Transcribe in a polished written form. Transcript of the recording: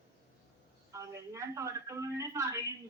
അതെ, ഞാൻ തുടക്കം മുതലേ പറയുന്നുണ്ട്.